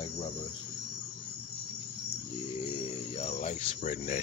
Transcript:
Like rubbers. Yeah, y'all like spreading that.